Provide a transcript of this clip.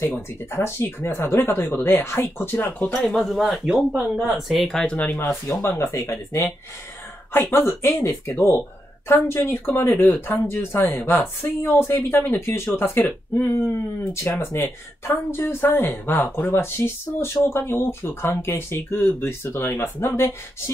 正誤について正しい組み合わせはどれかということで、はい、こちら答えまずは4番が正解となります。4番が正解ですね。はい、まず A ですけど、胆汁に含まれる胆汁酸塩は水溶性ビタミンの吸収を助ける。違いますね。胆汁酸塩は、これは脂質の消化に大きく関係していく物質となります。なので、脂